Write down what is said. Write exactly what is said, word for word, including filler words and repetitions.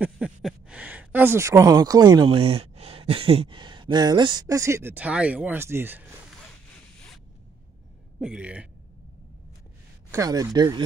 That's a strong cleaner, man. Now let's let's hit the tire. Watch this. Look at there. Look how that dirt.